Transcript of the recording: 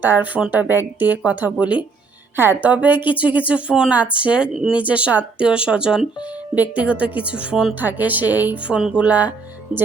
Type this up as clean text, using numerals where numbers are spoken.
তার ফোনটা ব্যাক দিয়ে কথা বলি। হ্যাঁ, তবে কিছু কিছু ফোন আছে, নিজস্ব আত্মীয় স্বজন ব্যক্তিগত কিছু ফোন থাকে, সেই ফোনগুলা।